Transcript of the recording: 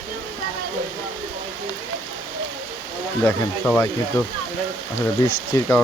দেখেন সবাই কিন্তু আসলে বৃষ্টির কারণে।